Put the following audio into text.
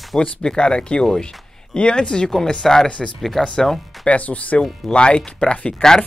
Vou te explicar aqui hoje. E antes de começar essa explicação, peço o seu like para ficar